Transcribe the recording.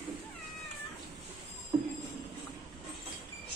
(no speech)